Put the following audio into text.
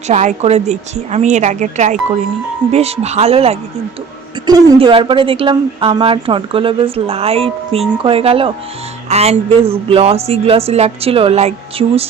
Try করে দেখি, আমি এর আগে ট্রাই করিনি, বেশ ভালো লাগে কিন্তু। দেওয়ার পরে দেখলাম আমার ঠোঁটগুলো বেশ লাইট পিঙ্ক হয়ে গেল অ্যান্ড বেশ গ্লসি গ্লসি লাগছিলো, লাইক জুস।